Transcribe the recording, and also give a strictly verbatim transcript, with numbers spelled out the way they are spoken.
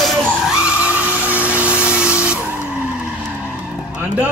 And